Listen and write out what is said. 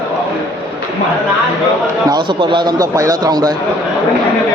नालासोपारला आज आमचा पहिलाच राऊंड आहे.